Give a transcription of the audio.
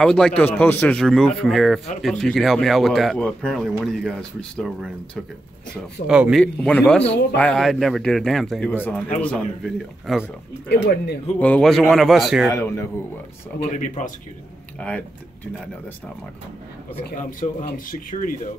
I would like those posters removed from here if you can help me out with that. Well, apparently one of you guys reached over and took it. So Oh, me? One of us? You know about it. I never did a damn thing. It was on the video. Okay. So It wasn't them. Well, it wasn't one of us here. I don't know who it was. So. Will they be prosecuted? I do not know. That's not my call. Okay. So security though.